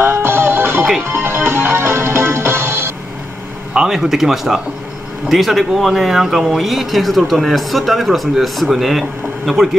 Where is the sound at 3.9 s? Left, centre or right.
Centre.